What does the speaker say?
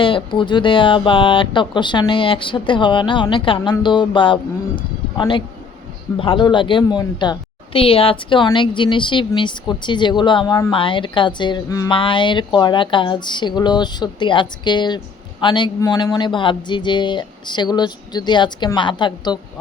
পুজো দেওয়া বা একটা অকেশনে একসাথে হওয়া না অনেক আনন্দ বা অনেক ভালো লাগে মনটা। সত্যি আজকে অনেক জিনিসই মিস করছি যেগুলো আমার মায়ের কাজের, মায়ের করা কাজ, সেগুলো সত্যি আজকে অনেক মনে মনে ভাবছি যে সেগুলো যদি আজকে মা থাকতো।